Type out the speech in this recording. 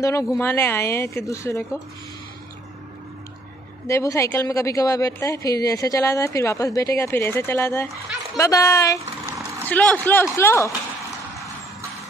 दोनों घुमाने आए हैं एक दूसरे को। देबू साइकिल में कभी कभार बैठता है, फिर ऐसे चलाता है, फिर वापस बैठेगा, फिर ऐसे चलाता है। Bye bye. Slow slow slow.